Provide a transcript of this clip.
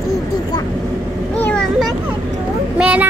मेरा।